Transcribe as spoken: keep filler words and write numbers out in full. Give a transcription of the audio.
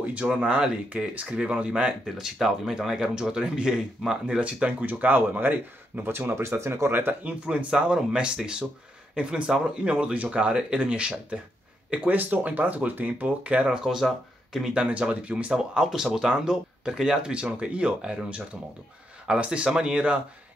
I giornali che scrivevano di me, della città, ovviamente non è che ero un giocatore N B A, ma nella città in cui giocavo e magari non facevo una prestazione corretta, influenzavano me stesso e influenzavano il mio modo di giocare e le mie scelte. E questo ho imparato col tempo che era la cosa che mi danneggiava di più, mi stavo autosabotando perché gli altri dicevano che io ero in un certo modo. Alla stessa maniera